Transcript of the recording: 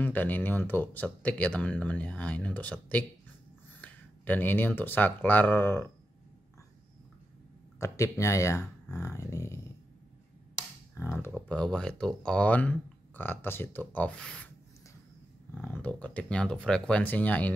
Dan ini untuk stick ya teman-teman ya. Nah, ini untuk stick dan ini untuk saklar kedipnya ya. Nah, ini. Nah, untuk ke bawah itu on, ke atas itu off. Nah, untuk kedipnya, untuk frekuensinya